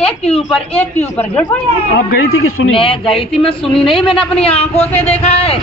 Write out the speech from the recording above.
एक के ऊपर एक के ऊपर गिर पड़े। आप गई थी कि सुनी? मैं गई थी, मैं सुनी नहीं, मैंने अपनी आंखों से देखा है।